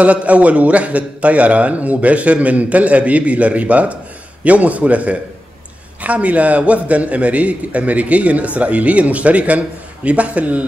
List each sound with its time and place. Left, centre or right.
0.0 s a man's voice: right